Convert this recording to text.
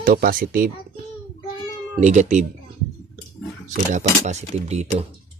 Ito positive, negative. So dapat positive dito.